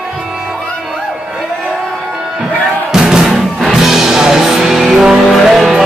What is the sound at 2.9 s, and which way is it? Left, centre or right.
Music, centre.